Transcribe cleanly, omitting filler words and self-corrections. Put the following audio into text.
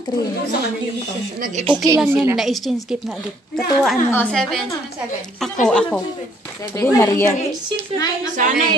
Cream. Okay lang yan. Na-exchange gift nga gift. Katuwaan lang yan. Oh, 7. Sino 7? Ako. Uy, Maria. Sana.